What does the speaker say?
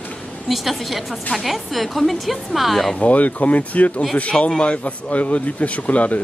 Nicht, dass ich etwas vergesse. Kommentiert's mal. Jawohl, kommentiert und wir schauen mal, was eure Lieblingsschokolade ist.